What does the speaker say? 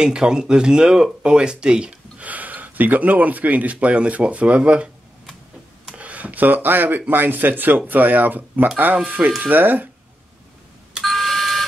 KingKong, there's no OSD. So you've got no on-screen display on this whatsoever. So I have mine set up so I have my arm switch there.